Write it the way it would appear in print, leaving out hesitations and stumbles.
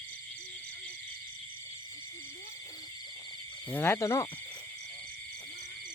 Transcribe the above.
เป็นอะไรตัวโน่